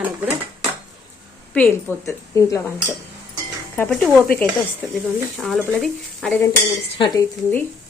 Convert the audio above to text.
మనకు కూడా పేలిపోతుంది ఇంట్లో వాళ్ళతో. కాబట్టి ఓపిక అయితే వస్తుంది. ఇదిగోండి, ఆ లోపలది అడగంటే కూడా స్టార్ట్ అవుతుంది.